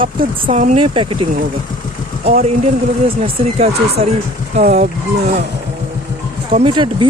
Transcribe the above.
आपके सामने पैकेटिंग होगा। और Indian glorious nursery का जो सारी कमिटेड।